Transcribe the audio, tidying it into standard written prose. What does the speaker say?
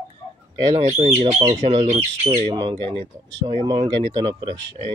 Kaya lang ito hindi na functional roots to eh, yung mga ganito. So yung mga ganito na fresh, eh,